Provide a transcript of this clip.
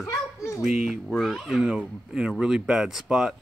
We were in a really bad spot.